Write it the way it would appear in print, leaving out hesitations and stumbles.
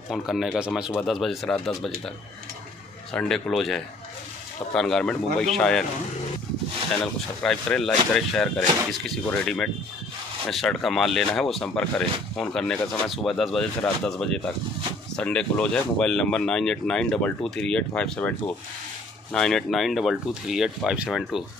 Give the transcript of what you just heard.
Phone करने का समय सुबह 10 बजे से रात 10 बजे तक। संडे क्लोज है। कप्तान गारमेंट मुंबई शायन। चैनल को सब्सक्राइब करें, लाइक करें, शेयर करें। जिस किसी को रेडीमेड में शर्ट का माल लेना है वो संपर्क करें। फ़ोन करने का समय सुबह 10 बजे से रात 10 बजे तक। संडे क्लोज है। Mobile number 9892238572, 9892238572।